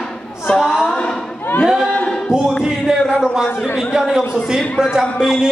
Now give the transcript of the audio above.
2 1 ผู้ที่ได้รับรางวัลศิลปินยอดนิยมสุดซี้ดประจำปีนี้